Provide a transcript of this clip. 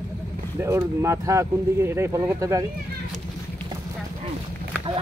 ওর মাথা কোন দিকে এটাই ফলো করতে হবে আগে।